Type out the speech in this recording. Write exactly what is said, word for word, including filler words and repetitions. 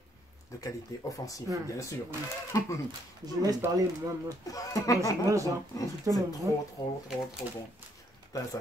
De qualité offensive, Mm. bien sûr. Je laisse parler, moi, moi, moi je mange, hein. C'est tellement bon. C'est trop, trop, trop, trop bon. Ça, ça.